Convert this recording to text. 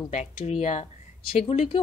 Bacteria, সেগুলিকেও।